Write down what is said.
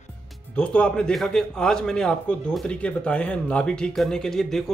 दोस्तों आपने देखा कि आज मैंने आपको दो तरीके बताए हैं नाभि ठीक करने के लिए। देखो।